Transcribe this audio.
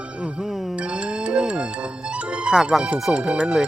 อื้อหือ คาดหวังสูงๆ ทั้งนั้นเลย